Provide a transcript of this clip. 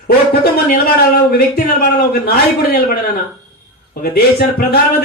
ఓ కుటుంబం నిలబడాలన్నా, ఒక వ్యక్తి నిలబడాలన్నా, ఒక నాయకుడు నిలబడాలన్నా, ఒక దేశాన్ని ప్రధానమంత్రి.